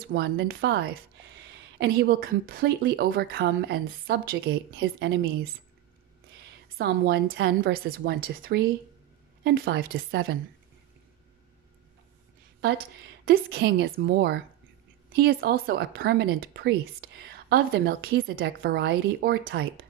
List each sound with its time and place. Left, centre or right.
0.1 s speech: right
6.8 s speech: right
12.6 s speech: right